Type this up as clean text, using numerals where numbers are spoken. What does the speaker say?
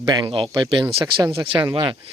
แบ่งออกไปเป็น section section ว่า